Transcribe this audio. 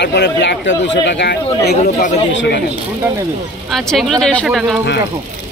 তারপরে ব্ল্যাকটা 200 টাকা, এগুলো পাবে 150 টাকা। আচ্ছা, এগুলো 150 টাকা।